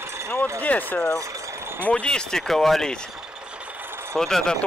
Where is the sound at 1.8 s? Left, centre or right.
Left.